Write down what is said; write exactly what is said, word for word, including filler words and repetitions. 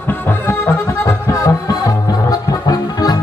(no speech)